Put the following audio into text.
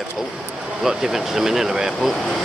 Airport, a lot different to the Manila airport.